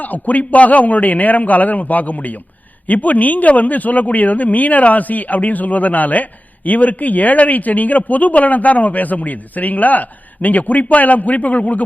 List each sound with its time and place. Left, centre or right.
0.0 s speech: left